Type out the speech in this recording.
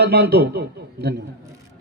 मानतो. धन्यवाद.